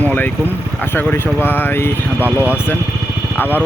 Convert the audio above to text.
আলাইকুম, আশা করি সবাই ভালো আছেন। আবারও।